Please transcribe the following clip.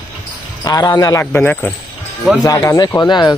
আর আনা লাগবে না এখন, জায়গা নেই কোনে।